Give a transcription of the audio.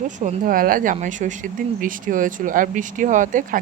সন্ধ্যাবেলা জামাই ষষ্ঠীর দিন বৃষ্টি হয়েছিল, আর বৃষ্টি হওয়াতে।